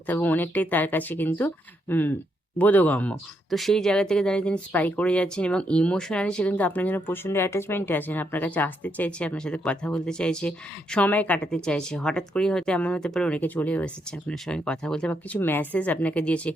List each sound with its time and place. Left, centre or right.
0.1 s speech: centre